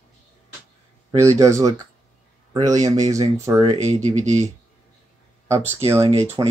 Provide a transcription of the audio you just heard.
Really does look really amazing for a DVD upscaling a